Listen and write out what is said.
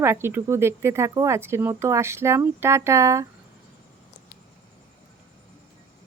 বাকিটুকু দেখতে থাকো। আজকের মতো আসলাম, টাটা।